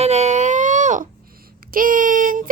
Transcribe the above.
แล้ว เก่ง